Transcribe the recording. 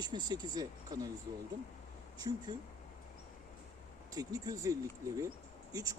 5008'e kanalize oldum. Çünkü teknik özellikleri, iç